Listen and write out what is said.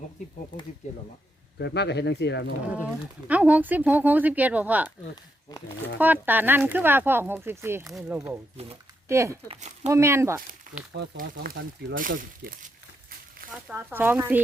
66 67แล้วเนาะ เกิดมาก็เห็นจังซี่แล้วเนาะ เอ้า 66 67บ่พ่อ เออ พ่อตานั่นคือว่าพ่อ 64 เราเว้าจริงเนาะ เต้บ่แม่นบ่ เกิดพ.ศ. 2497 24